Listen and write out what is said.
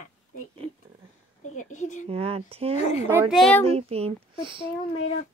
They eat. They get eaten. Yeah, 10 Lords of Leaping. But they are made of.